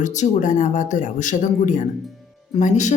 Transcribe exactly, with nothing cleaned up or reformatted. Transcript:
ഒഴിച്ചുകൂടാനാവാത്തൊരു ഔഷധം കൂടിയാണ്. മനുഷ്യ.